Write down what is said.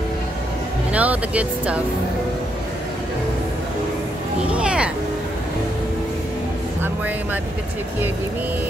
And all the good stuff. Yeah! I'm wearing my Pikachu Kiyogimi.